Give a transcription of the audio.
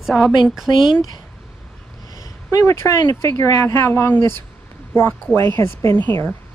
It's all been cleaned. We were trying to figure out how long this walkway has been here.